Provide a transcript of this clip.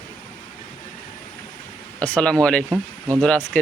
আসসালামু আলাইকুম বন্ধুরা, আজকের।